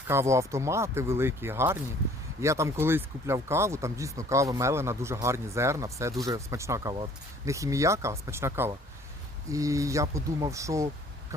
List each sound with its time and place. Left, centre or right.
0.1 s speech: centre